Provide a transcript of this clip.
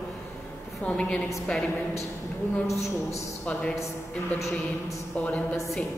Performing an experiment, do not throw solids in the drains or in the sink.